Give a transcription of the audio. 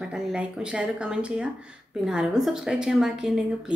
ഇഷ്ടപ്പെട്ടാൽ ലൈക്കും ഷെയറും കമൻറ്റ് ചെയ്യുക. പിന്നെ ആരെങ്കിലും സബ്സ്ക്രൈബ് ചെയ്യാൻ ബാക്കിയുണ്ടെങ്കിൽ.